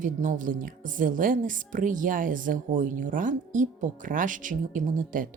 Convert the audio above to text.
Відновлення. Зелене сприяє загоєнню ран і покращенню імунітету.